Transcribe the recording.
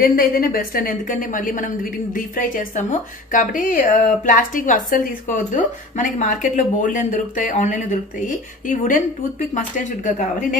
అయితేనే బెస్ట్ అండి, ఎందుకంటే మళ్ళీ మనం వీటిని డీప్ ఫ్రై చేస్తాము కాబట్టి ప్లాస్టిక్ అస్సలు తీసుకోవద్దు. మనకి మార్కెట్లో బోల్డ్ అని దొరుకుతాయి, ఆన్లైన్లో దొరుకుతాయి. ఈ wooden tooth pick must and should గా కావాలి.